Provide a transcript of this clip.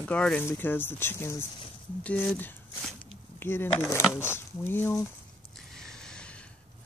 Garden because the chickens did get into those. Well,